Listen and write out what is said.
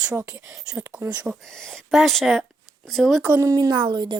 Шокі, що я таку знайшов. Перше, з великого номіналу йде.